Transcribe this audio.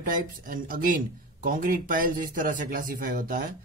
Types and again concrete piles इस तरह से क्लासीफाई होता है।